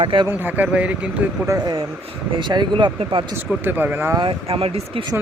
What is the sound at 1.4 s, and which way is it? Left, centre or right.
Speech, right.